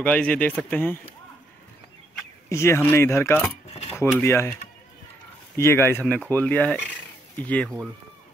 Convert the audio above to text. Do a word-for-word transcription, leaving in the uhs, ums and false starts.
तो गाइस ये देख सकते हैं, ये हमने इधर का खोल दिया है, ये गाइस हमने खोल दिया है ये होल।